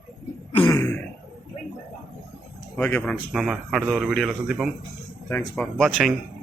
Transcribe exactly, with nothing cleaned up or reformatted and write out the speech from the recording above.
Okay friends, நம்ம அடுத்த ஒரு வீடியோவில் சந்திப்போம். Thanks for வாட்சிங்.